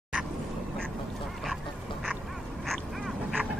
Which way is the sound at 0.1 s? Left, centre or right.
Centre.